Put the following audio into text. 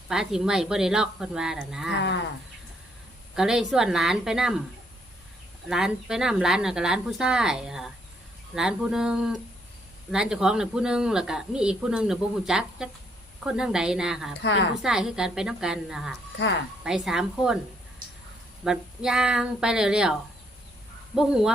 ปะถิ่มไว้บ่ได้ล็อกเพิ่นว่าน่ะนะ ค่ะ ก็เลยส่วนหลานไปนำหลานไปนำหลานน่ะก็หลานผู้ชายค่ะหลานผู้หนึงหลานเจ้าของน่ะผู้หนึงแล้วก็มีอีกผู้หนึงน่ะบ่ฮู้จักจักคนทางใดนะค่ะ ค่ะ เป็นผู้ชายคือกันไปนำกันนะคะ ค่ะ ไปสามคนบัดย่างไปแล้วๆบ่ฮู้ว่า